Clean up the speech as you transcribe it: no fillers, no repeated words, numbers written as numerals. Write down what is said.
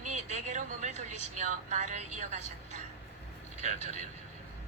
내게로 몸을 돌리시며 말을 이어가셨다. 캐터린.